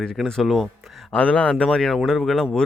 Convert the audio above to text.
இருக்குன்னு சொல்லுவோம். அதெல்லாம் அந்த மாதிரியான உணர்வுகள்லாம் ஒரு.